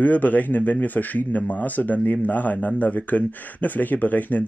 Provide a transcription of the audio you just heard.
Höhe berechnen, wenn wir verschiedene Maße dann nehmen nacheinander. Wir können eine Fläche berechnen.